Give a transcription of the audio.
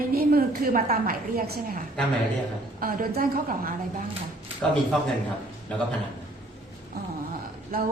นี่มือคือมาตามหมายเรียกใช่ไหมคะ ตามหมายเรียกครับ โดนแจ้งข้อกล่าวหาอะไรบ้างคะ ก็มีฟอกเงินครับ แล้วก็พนัน อ๋อแล้ว